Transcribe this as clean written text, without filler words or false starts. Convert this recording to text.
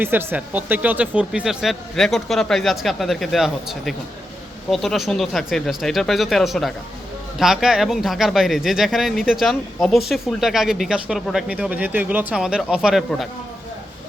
পিসের সেট, প্রত্যেকটা হচ্ছে 4 পিসের সেট, রেকর্ড করা প্রাইসে আজকে আপনাদেরকে দেওয়া হচ্ছে। দেখুন কতটা সুন্দর থাকছে এই ড্রেসটা, এটার প্রাইসও 1300 টাকা। ঢাকা এবং ঢাকার বাইরে যে যেখানে নিতে চান অবশ্যই ফুল টাকা আগে বিকাশ করে প্রোডাক্ট নিতে হবে, যেহেতু এগুলো হচ্ছে আমাদের অফারের প্রোডাক্ট।